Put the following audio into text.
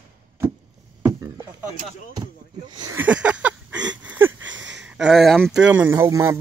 Hey, I'm filming, hold my.